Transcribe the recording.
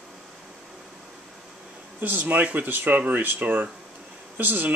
This is Mike with the Strawberry Store. This is